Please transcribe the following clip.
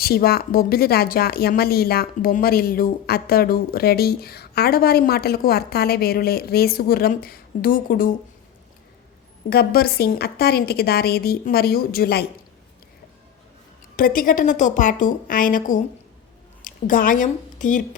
శివ, బొబ్బిలి రాజా, యమలీల, బొమ్మరిల్లు, అతడు, రెడీ, ఆడవారి మాటలకు అర్థాలే వేరులే, రేసుగుర్రం, దూకుడు, గబ్బర్ సింగ్, అత్తారింటికి దారేది మరియు జులై. ప్రతిఘటనతో పాటు ఆయనకు గాయం, తీర్పు.